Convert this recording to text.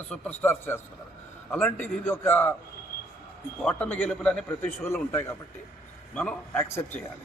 Super stars చేస్తున్నారు. అలాంటిది ఇది ఒక ఓటమి గెలుపులని ప్రతి షోలో ఉంటాయి కాబట్టి మనం యాక్సెప్ట్ చేయాలి.